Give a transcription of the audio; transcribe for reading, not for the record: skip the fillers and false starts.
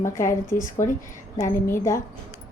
నిమ్మకాయను తీసుకొని దాని మీద.